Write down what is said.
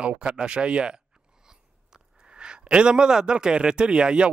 Ka dhashay ciidamada dalka Eritrea ayaa.